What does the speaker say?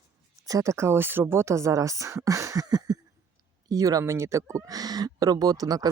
Це така ось робота зараз. Юра мені таку роботу наказав.